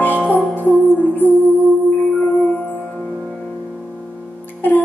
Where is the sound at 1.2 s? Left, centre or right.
Right.